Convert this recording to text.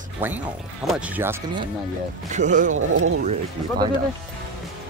Wow. How much did you ask him yet? Not yet. Good old Ricky. Find out.